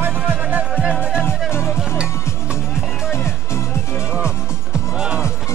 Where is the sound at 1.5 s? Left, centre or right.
Left.